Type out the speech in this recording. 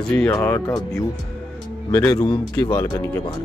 जी यहाँ का व्यू मेरे रूम की बालकनी के बाहर।